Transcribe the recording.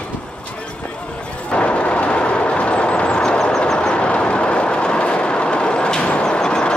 (no speech)